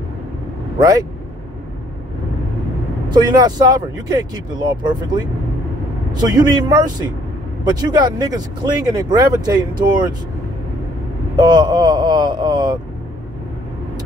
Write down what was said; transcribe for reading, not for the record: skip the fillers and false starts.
Right? So you're not sovereign. You can't keep the law perfectly. So you need mercy. But you got niggas clinging and gravitating towards